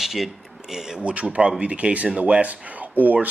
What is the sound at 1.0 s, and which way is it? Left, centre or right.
Speech, right.